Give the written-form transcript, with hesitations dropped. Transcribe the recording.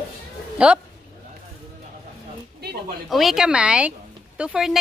Op! Uwi ka, Mike. 2 for 9.